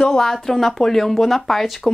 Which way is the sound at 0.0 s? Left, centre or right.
Centre.